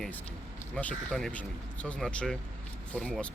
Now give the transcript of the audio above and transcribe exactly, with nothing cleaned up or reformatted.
Miejskiej. Nasze pytanie brzmi, co znaczy formuła